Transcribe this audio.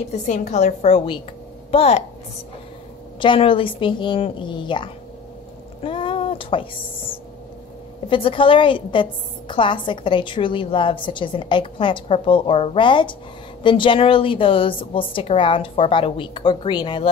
The same color for a week, but generally speaking, yeah, twice. If it's a color that's classic that I truly love, such as an eggplant purple or a red, then generally those will stick around for about a week. Or green. I